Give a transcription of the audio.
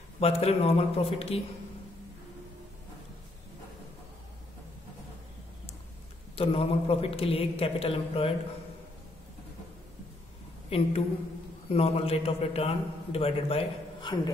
बात करें normal profit की, तो नॉर्मल प्रॉफिट के लिए capital employed into normal rate of return divided by 100।